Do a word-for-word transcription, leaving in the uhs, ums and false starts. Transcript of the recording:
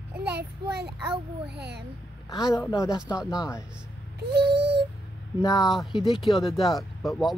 And there's one over him. I don't know. That's not nice. Please. No, he did kill the duck, but what?